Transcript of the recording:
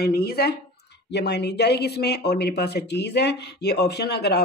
Mayonnaise है, ये mayonnaise जाएगी इसमें। और मेरे पास है चीज़ है, ये ऑप्शन अगर आप।